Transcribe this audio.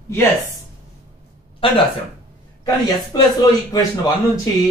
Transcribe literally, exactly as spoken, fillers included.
S అని రాసాం. కానీ ఎస్ ప్లస్ లో ఈక్వేషన్ వన్ నుంచి.